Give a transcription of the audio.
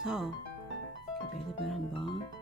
이렇게 매듭을 한번.